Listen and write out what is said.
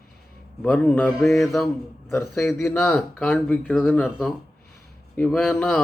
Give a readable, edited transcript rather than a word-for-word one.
வர்ணபேதம் தர்சயதினா காண்பிக்கிறதுன்னு அர்த்தம். இவன்னா.